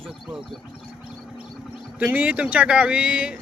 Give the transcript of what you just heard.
पळवतोय. तुम्ही तुमच्या गावी.